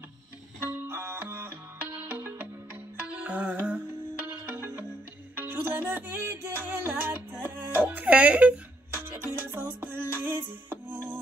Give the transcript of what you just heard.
Je voudrais me vider la tête. Okay. J'ai plus la force de les écouter.